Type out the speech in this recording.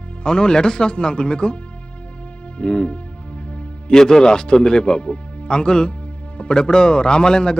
అవును, లెటర్స్ రాస్తుంది అంకుల్ మీకు? ఏదో రాస్తుందిలే బాబు. అంకుల్, అప్పుడెప్పుడో రామాలయం దగ్గర.